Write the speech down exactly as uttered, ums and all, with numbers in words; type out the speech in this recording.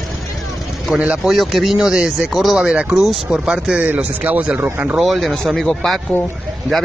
Con el apoyo que vino desde Córdoba, Veracruz, por parte de los esclavos del rock and roll, de nuestro amigo Paco, de